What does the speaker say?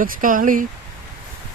Sekali.